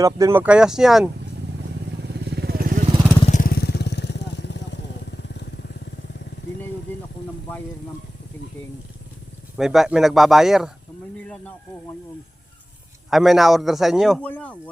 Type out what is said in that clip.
Hirap din magkayas niyan. Dinayo din ako ng buyer ng putingting. May nagbabayer. Sa Manila na ako ngayon. Ay, may na-order sa inyo. Wala.